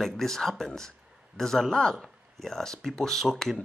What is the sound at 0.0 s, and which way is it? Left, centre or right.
Speech, centre.